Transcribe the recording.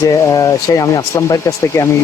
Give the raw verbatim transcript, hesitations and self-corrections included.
যে আহ, সেই আমি আসলাম ভাইয়ের কাছ থেকে আমি।